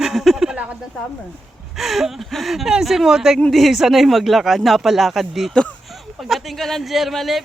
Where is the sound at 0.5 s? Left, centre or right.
Right.